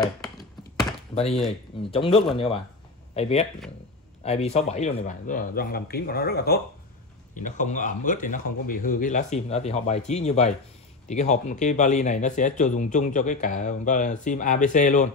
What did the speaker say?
Vali này chống nước luôn nha các bạn, ABS IP67 luôn này bạn, rất là gioăng làm kín của nó rất là tốt, thì nó không có ẩm ướt thì nó không có bị hư cái lá sim đó. Thì họ bài trí như vậy, thì cái hộp cái vali này nó sẽ cho dùng chung cho cái cả sim ABC luôn.